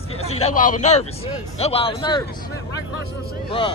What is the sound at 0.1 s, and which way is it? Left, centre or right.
A man's voice, centre.